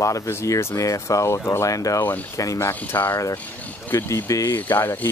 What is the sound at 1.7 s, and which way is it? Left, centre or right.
Speech, left.